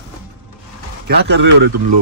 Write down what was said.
क्या कर रहे हो रे तुम लोग?